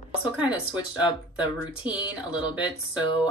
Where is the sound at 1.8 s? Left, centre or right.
Left.